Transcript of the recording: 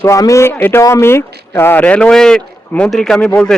তো এটাও আমি রেলওয়ে মন্ত্রীকে আমি বলতে।